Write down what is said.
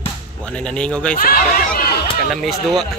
Wa na naningo, guys. Kalamis duwa.